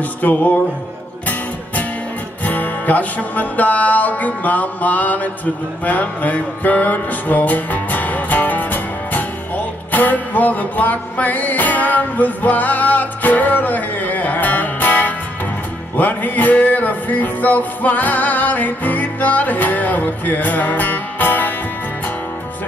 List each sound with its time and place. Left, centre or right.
0.2 s music: left
2.4 s music: left